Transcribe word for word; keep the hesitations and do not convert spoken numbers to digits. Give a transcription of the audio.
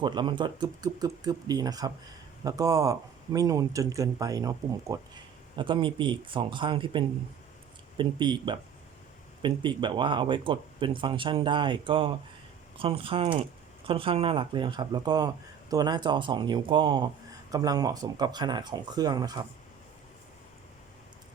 กดแล้วมันก็กึบกึบกึบกึบดีนะครับ แล้วก็ไม่นูนจนเกินไปเนาะปุ่มกด แล้วก็มีปีกสองข้างที่เป็น เป็นปีกแบบ เป็นปีกแบบว่าเอาไว้กดเป็นฟังก์ชันได้ก็ ค่อนข้างค่อนข้างน่ารักเลยนะครับ แล้วก็ตัวหน้าจอ สอง นิ้วก็กำลังเหมาะสมกับขนาดของเครื่องนะครับ